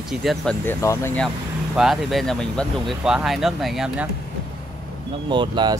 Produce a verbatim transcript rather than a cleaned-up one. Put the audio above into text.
Chi tiết phần điện đóm cho anh em. Khóa thì bên nhà mình vẫn dùng cái khóa hai nấc này anh em nhé. Nấc một là.